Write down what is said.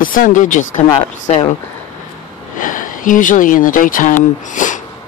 The sun did just come up, so usually in the daytime